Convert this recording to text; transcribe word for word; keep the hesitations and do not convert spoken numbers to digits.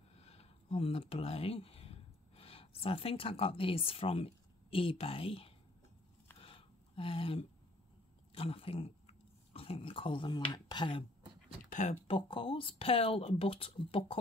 on the blue. So I think I got these from eBay, um, and I think I think they call them like pearl, pearl buckles, pearl but buckles.